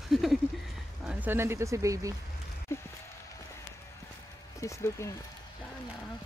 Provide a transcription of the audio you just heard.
So, nandito si baby. She's looking.